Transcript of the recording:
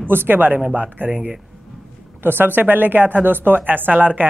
उसके बारे में बात करेंगे। तो सबसे पहले क्या था दोस्तों, SLR।